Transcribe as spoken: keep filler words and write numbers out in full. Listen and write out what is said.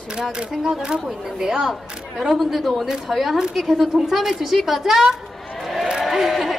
중요하게 생각을 하고 있는데요. 여러분들도 오늘 저희와 함께 계속 동참해 주실 거죠?